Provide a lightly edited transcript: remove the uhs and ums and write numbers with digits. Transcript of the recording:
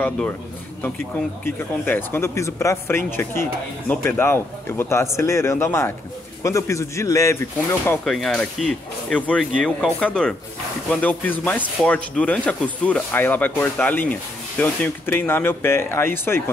Então o que que acontece? Quando eu piso para frente aqui no pedal, eu vou estar acelerando a máquina. Quando eu piso de leve com o meu calcanhar aqui, eu vou erguer o calcador. E quando eu piso mais forte durante a costura, aí ela vai cortar a linha. Então eu tenho que treinar meu pé a isso aí.